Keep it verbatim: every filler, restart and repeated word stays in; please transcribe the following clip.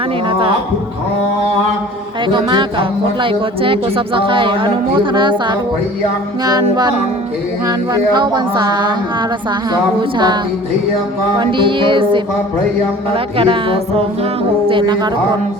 นี่นะจ๊ะ ใครก็มากกับกดไลค์กดแชร์กด subscribe อนุโมทนาสาธุ งานวันงานวันเข้าพรรษาอาราสาหบูชา วันที่ ยี่สิบ กรกฎาคม สองห้าหกเจ็ด นะคะทุกคน